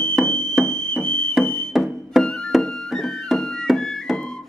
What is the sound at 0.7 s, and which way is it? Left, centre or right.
Fire alarm, centre.